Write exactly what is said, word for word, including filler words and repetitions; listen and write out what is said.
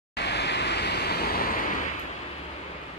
(no speech)